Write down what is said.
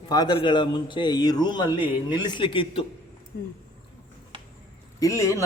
ಫಾದರ್ಗಳ ಮುಂಚೆ ಈ ರೂಮಲ್ಲಿ ನಿಲ್ಲಿಸ್ಲಿಕ್ಕೆ ಇತ್ತು. ಇಲ್ಲಿ.